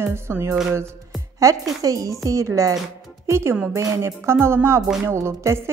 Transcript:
Sunuyoruz. Herkese iyi seyirler. Videomu beğenip kanalıma abone olup destek